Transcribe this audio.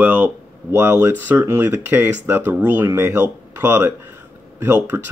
Well, while it's certainly the case that the ruling may help protect